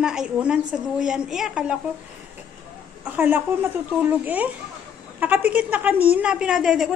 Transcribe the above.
Ay unan sa duyan. Eh, akala ko matutulog eh. Nakapikit na kanina, pinadede ko.